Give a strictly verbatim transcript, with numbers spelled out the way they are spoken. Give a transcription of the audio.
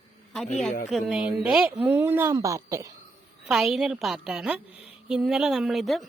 അരിയാക്കുന്നതിന്റെ മൂന്നാം part, final പാർട്ടാണ്. ഇന്നലെ നമ്മളിത്.